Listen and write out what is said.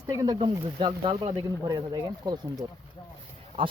কিন্তু একদম ডালপালা দিয়ে কিন্তু ভরে গেছে, দেখেন কত সুন্দর।